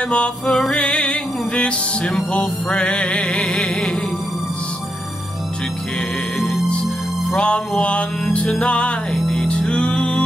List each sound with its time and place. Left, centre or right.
0.1 s music: centre
7.3 s music: centre
9.1 s music: centre
9.5 s music: centre